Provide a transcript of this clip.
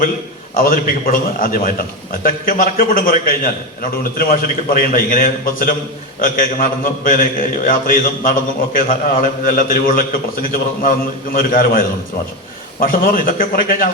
അവതരിപ്പിക്കപ്പെടുന്നത് ആദ്യമായിട്ടാണ്. മറ്റൊക്കെ മറക്കപ്പെടും കുറെ കഴിഞ്ഞാൽ. എന്നോട് ഉണ്ണിത്തിരി മാഷ് ഒരിക്കൽ പറയണ്ട, ഇങ്ങനെ ബസ്സിലും ഒക്കെ നടന്നും പിന്നെ യാത്ര ചെയ്തും നടന്നും ഒക്കെ ധാരാളം എല്ലാ തെരുവുകളിലൊക്കെ പ്രസംഗിച്ച് നടന്നിരിക്കുന്ന ഒരു കാലമായിരുന്നു ഉണ്ണിത്തിരി മാഷ്. മാഷെന്ന് പറഞ്ഞു ഇതൊക്കെ കുറെ കഴിഞ്ഞാൽ.